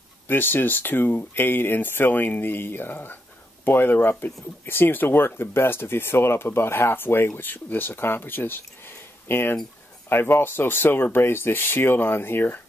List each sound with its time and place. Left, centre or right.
0.3 s speech: left